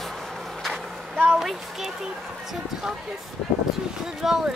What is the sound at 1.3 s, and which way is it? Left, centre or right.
Speech, centre.